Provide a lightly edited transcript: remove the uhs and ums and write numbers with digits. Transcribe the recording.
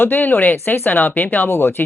သွင်းလိုတဲ့စိတ်ဆန္ဒပြင်းပြမှုကိုချီ